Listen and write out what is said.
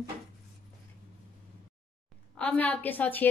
अब मैं आपके साथ शेयर।